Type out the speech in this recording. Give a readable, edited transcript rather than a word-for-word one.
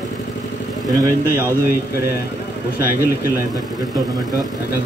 ದಿನಗಳಿಂದ ಯಾವುದೂ ಈ ಕಡೆ ಬಹುಶಃ ಆಗಿರ್ಲಿಕ್ಕಿಲ್ಲ ಇಂಥ ಕ್ರಿಕೆಟ್ ಟೂರ್ನಮೆಂಟು. ಯಾಕಂದ್ರೆ.